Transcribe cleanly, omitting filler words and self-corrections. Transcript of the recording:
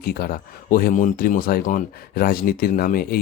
কারা? ওহে মন্ত্রী মশাইগণ, রাজনীতির নামে এই।